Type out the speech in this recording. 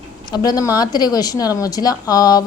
அப்புறம் இந்த மாத்திரை கொஷின் வரும்போச்சுல.